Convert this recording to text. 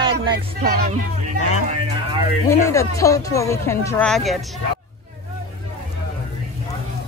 Next time. We need a tote where we can drag it.